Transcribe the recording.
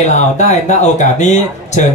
ลาวได้ณโอกาสนี้เชิญ